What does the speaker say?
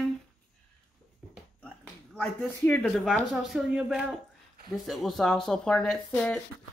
Like this here, the dividers I was telling you about. This was also part of that set.